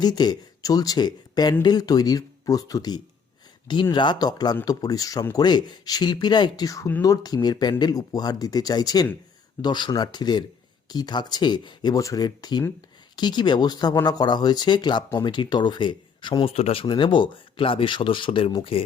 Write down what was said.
দিতে চলছে প্যান্ডেল তৈরির প্রস্তুতি। দিন রাত অক্লান্ত পরিশ্রম করে শিল্পীরা একটি সুন্দর থিমের প্যান্ডেল উপহার দিতে চাইছেন দর্শনার্থীদের। কি থাকছে এবছরের থিম, কি কি ব্যবস্থাপনা করা হয়েছে ক্লাব কমিটির তরফে, সমস্তটা শুনে নেব ক্লাবের সদস্যদের মুখে।